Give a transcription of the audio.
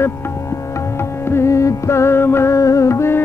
प्रीतम।